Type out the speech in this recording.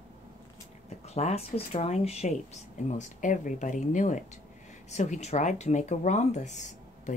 The class was drawing shapes, and most everybody knew it. So he tried to make a rhombus, but